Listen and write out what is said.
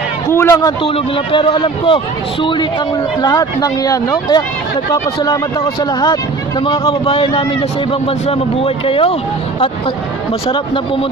Kulang ang tulog nila, pero alam ko, sulit ang lahat ng yan, no? Kaya nagpapasalamat ako sa lahat ng mga kababayan namin dyan sa ibang bansa. Mabuhay kayo at masarap na pumunta.